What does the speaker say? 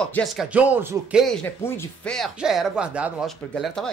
Jessica Jones, Luke Cage, né, Punho de Ferro, já era guardado, lógico, porque a galera tava